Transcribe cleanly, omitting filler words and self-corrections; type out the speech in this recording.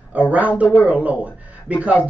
Around the world, Lord, because